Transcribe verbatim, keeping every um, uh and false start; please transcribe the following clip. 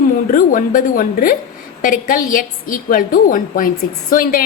மூன்று ஒன்பது ஒன்று பெருக்கல் X equal to one point six. So இந்த.